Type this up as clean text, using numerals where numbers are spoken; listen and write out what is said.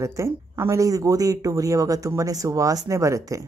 ಆಮೇಲೆ ಇದು ಗೋಧಿ ಹಿಟ್ಟು ಹುರಿಯುವಾಗ ತುಂಬಾ ಸುವಾಸನೆ ಬರುತ್ತೆ.